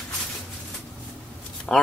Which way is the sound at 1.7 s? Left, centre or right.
Centre.